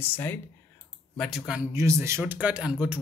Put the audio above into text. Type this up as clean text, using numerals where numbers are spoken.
Side, but you can use the shortcut and go to